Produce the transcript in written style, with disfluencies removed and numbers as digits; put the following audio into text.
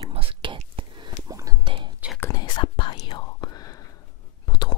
머스켓 먹는데 최근에 사파이어 포도.